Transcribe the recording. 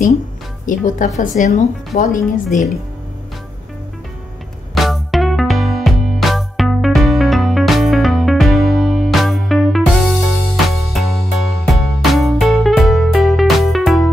E vou tá fazendo bolinhas dele.